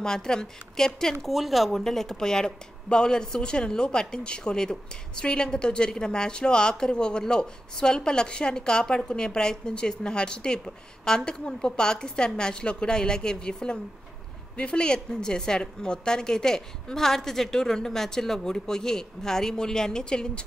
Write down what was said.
మాత్రం కెప్టెన్ కూల్గా ఉండలేకపోయాడు. బౌలర్ సూచనలు పట్టించుకోలేదు. శ్రీలంకతో జరిగిన మ్యాచ్లో ఆఖరి ఓవర్లో స్వల్ప లక్ష్యాన్ని కాపాడుకునే ప్రయత్నం చేసిన హర్షదీప్ అంతకు మునుపు పాకిస్తాన్ మ్యాచ్లో కూడా ఇలాగే విఫలయత్నం చేశాడు. మొత్తానికైతే భారత జట్టు 2 మ్యాచ్ల్లో ఓడిపోయి భారీ మూల్యాన్ని చెల్లించుకుంది.